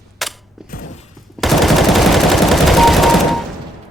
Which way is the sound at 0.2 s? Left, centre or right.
Centre.